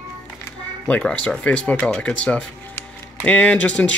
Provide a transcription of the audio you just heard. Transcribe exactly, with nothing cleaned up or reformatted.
Like Rockstar Facebook, all that good stuff. And just in